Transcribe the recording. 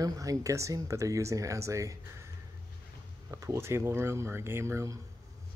I'm guessing, but they're using it as a pool table room or a game room.